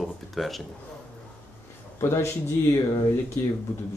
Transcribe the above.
Підтвердження. Подальші дії, які будуть?